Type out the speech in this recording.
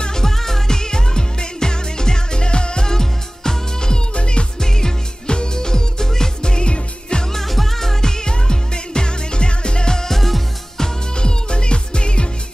My body up and down and down and up. Oh, release me, move to please me. Feel my body up and down and down and up. Oh, release me.